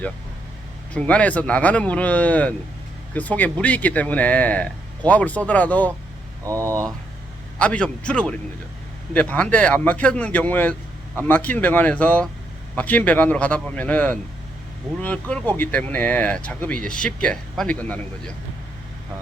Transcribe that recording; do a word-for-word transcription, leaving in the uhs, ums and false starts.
중간에서 나가는 물은 그 속에 물이 있기 때문에 고압을 쏘더라도 어, 압이 좀 줄어버리는 거죠. 근데 반대 안 막혔는 경우에, 안 막힌 배관에서 막힌 배관으로 가다 보면은 물을 끌고 오기 때문에 작업이 이제 쉽게 빨리 끝나는 거죠.